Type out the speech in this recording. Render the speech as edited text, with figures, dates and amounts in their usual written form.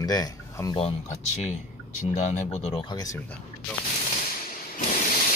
한번 같이 진단해 보도록 하겠습니다.